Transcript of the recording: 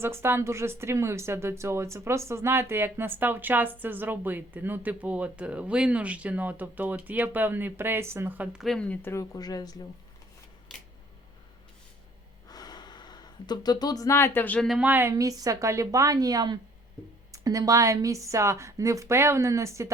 Казахстан дуже стрімився до цього. Це просто, знаєте, як настав час це зробити. Ну, типу, от вынужденно, тобто от є певний пресинг, відкрий мені тройку жезлів. Тобто тут, знаєте, вже немає місця колебаниям, немає місця невпевненості.